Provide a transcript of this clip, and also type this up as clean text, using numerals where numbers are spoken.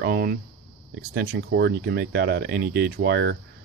Own extension cord, and you can make that out of any gauge wire.